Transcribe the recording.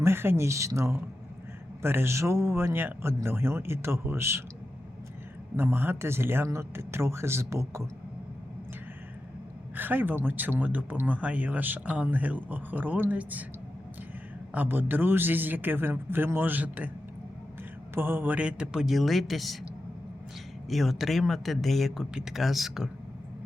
Механічного пережовування одного і того ж, намагатись глянути трохи збоку. Хай вам у цьому допомагає ваш ангел-охоронець або друзі, з якими ви можете поговорити, поділитись і отримати деяку підказку.